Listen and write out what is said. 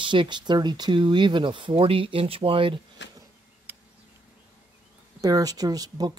6, 32, even a 40-inch wide barrister's book.